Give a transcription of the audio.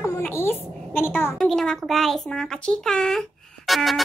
Ko muna is ganito. Yung ginawa ko guys, mga kachika.